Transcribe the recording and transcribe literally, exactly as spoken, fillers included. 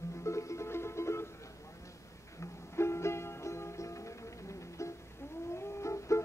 (no speech)